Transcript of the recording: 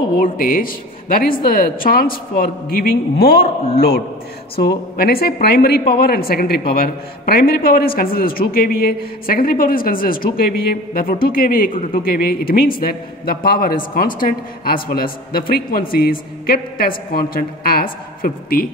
Voltage, that is the chance for giving more load. So when I say primary power and secondary power, primary power is considered as 2 kVA, secondary power is considered as 2 kVA. Therefore 2 kVA equal to 2 kVA. It means that the power is constant as well as the frequency is kept as constant as 50